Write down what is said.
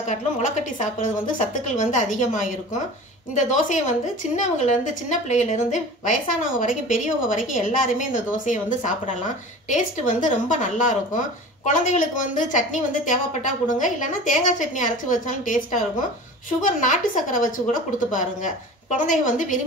காட்டிலும் முளைக்கட்டி சாப்பிட்றது வந்து சத்துக்கள் வந்து அதிகமாக இருக்கும். இந்த தோசையை வந்து சின்னவங்கலேருந்து சின்ன பிள்ளையிலேருந்து வயசானவங்க வரைக்கும் பெரியவங்க வரைக்கும் எல்லாருமே இந்த தோசையை வந்து சாப்பிடலாம். டேஸ்ட்டு வந்து ரொம்ப நல்லா இருக்கும். குழந்தைகளுக்கு வந்து சட்னி வந்து தேவைப்பட்டால் கொடுங்க, இல்லைன்னா தேங்காய் சட்னி அரைச்சி வச்சாலும் டேஸ்ட்டாக இருக்கும். சுகர் நாட்டு சர்க்கரை வச்சு கூட கொடுத்து பாருங்க, குழந்தைங்க வந்து விரும்பி.